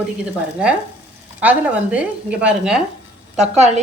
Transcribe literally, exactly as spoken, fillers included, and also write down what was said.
கொதிக்குது பாருங்கள். அதில் வந்து இங்கே பாருங்கள், தக்காளி.